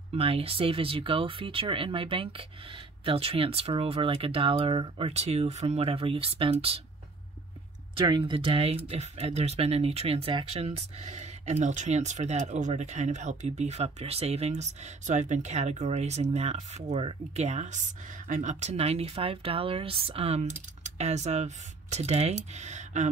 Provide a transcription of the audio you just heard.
My save as you go feature in my bank, they'll transfer over like a dollar or two from whatever you've spent during the day if there's been any transactions, and they'll transfer that over to kind of help you beef up your savings. So I've been categorizing that for gas. I'm up to $95 as of today.